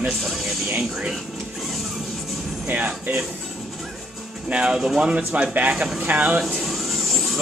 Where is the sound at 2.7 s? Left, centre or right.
Right.